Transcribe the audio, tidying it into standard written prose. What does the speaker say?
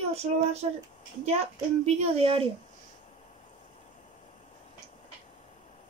Solo va a ser ya un vídeo diario.